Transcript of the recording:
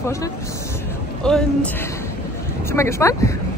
Vorschnitt. Und ich bin mal gespannt.